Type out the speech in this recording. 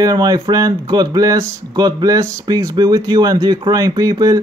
My friend. God bless, God bless, peace be with you and the Ukraine people.